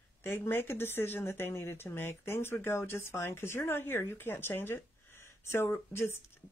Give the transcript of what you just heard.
They'd make a decision that they needed to make. Things would go just fine because you're not here. You can't change it. So just